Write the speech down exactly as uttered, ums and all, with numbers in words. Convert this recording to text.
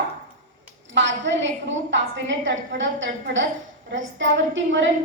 माझं लेकरू तापेने तडफडत तडफडत रस्त्यावरती मरण.